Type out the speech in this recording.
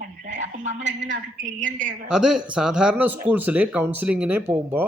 മനസ്സിലായി. അപ്പം നമ്മൾ എങ്ങനെ അത് ചെയ്യേണ്ടത്? അത് സാധാരണ സ്കൂൾസിൽ കൗൺസിലിങ്ങിന് പോകുമ്പോൾ.